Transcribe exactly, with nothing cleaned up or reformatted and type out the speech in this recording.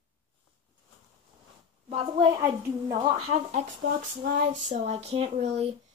By the way, I do not have Xbox Live, so I can't really